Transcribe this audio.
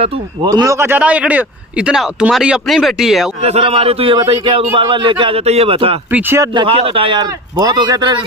तुम लोग का ज्यादा इतना तुम्हारी अपनी बेटी है। शर्म आ रही, तू ये बताइए क्या तू बार बार लेके आ जाता है, ये बता। पीछे हाथ हटा यार, बहुत हो गया तेरा।